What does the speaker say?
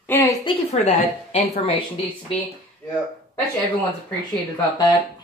Anyways, thank you for that information, DCB. Yeah. Bet you everyone's appreciated about that.